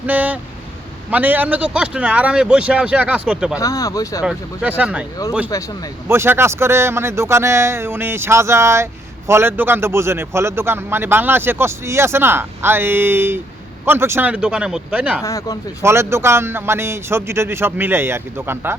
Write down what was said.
আপনি মানে এমনি তো কষ্ট না, আরামে বসে বসে কাজ করতে পারেন। হ্যাঁ, বসে বসে বসে প্রেশার নাই। ওরকম প্রেশার নাই কোনো। বসে কাজ করে, মানে দোকানে উনি সাজায়, ফলের দোকান তো বোঝেনি, ফলের দোকান মানে বাংলাদেশে কষ্ট ই আছে না, এই কনফেকশনারি দোকানের মতো, তাই না? হ্যাঁ, কনফেকশন। ফলের দোকান মানে সবজি টবজি সব মিলাই আর কি দোকানটা।